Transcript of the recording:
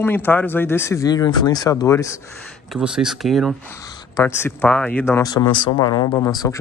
Comentários aí desse vídeo, influenciadores que vocês queiram participar aí da nossa Mansão Maromba, mansão que